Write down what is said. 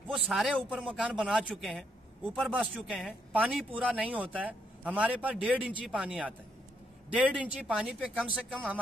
वो सारे ऊपर मकान बना चुके हैं, ऊपर बस चुके हैं, पानी पूरा नहीं होता है। हमारे पास 1.5 इंची पानी आता है। 1.5 इंची पानी पे कम से कम।